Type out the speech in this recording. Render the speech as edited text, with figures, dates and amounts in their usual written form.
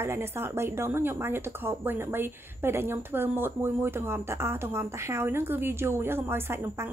ដែលនៅសល់3ដុំនោះខ្ញុំបានយកទៅគ្របវិញដើម្បីពេលដែលខ្ញុំធ្វើម៉ូតមួយមួយទម្រាំតែអស់ទម្រាំតែហើយហ្នឹងគឺវាយូរអញ្ចឹងកុំឲ្យសាច់នំប៉័ង។